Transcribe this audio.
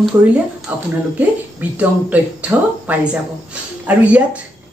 কৰিলে আপোনালোকে বিতং তথ্য পাই যাব। আৰু ইয়াত।